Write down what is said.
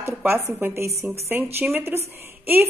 Quase 55 centímetros, e